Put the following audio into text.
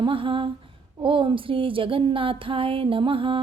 नमः. ओम श्री जगन्नाथाय नमः.